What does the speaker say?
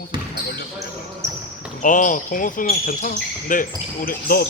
잘 걸렸어요. 어, 동호수는 괜찮아. 근데 우리 너.